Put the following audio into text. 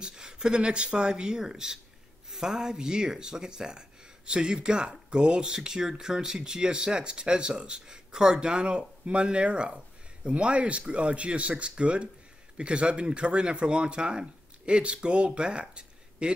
For the next 5 years. 5 years, look at that. So you've got gold secured currency GSX, Tezos, Cardano, Monero. And why is GSX good? Because I've been covering that for a long time. It's gold backed.